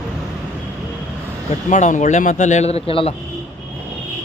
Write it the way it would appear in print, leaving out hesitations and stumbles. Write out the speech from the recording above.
Cut ಮಾಡು, ಅವ್ನಿಗೆ ಒಳ್ಳೆ ಮಾತಲ್ಲಿ ಹೇಳಿದ್ರೆ ಕೇಳಲ್ಲ.